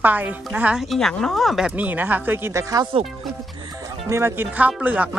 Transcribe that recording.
ไปนะคะอีหยังเนาะแบบนี้นะคะ เคยกินแต่ข้าวสุก นี่มากินข้าวเปลือก